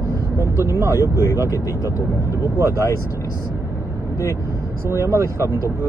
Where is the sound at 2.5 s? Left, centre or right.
Right.